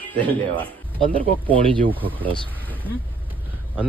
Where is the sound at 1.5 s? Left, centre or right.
Centre.